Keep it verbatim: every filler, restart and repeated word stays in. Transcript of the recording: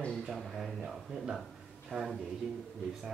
ខ្ញុំចង់បង្ហាញអ្នកនរគ្នាដឹងថានិយាយនិយាយភាសា។